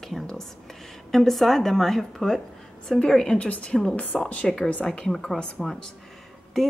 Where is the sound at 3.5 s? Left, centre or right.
Left.